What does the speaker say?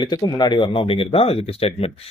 எழுத்துக்கு முன்னாடி வரணும் அப்படிங்கிறது தான் இதுக்கு ஸ்டேட்மெண்ட்.